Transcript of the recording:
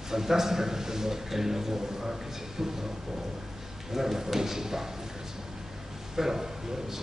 Fantastica per quello che è il lavoro, anche se purtroppo non è una cosa simpatica, insomma. Però loro sono.